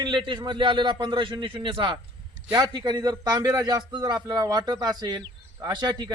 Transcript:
Latest मधले आलेला 15006, त्या ठिकाणी जर तांबेरा जास्त जर आपल्याला वाटत असेल तर अशा ठिकाणी.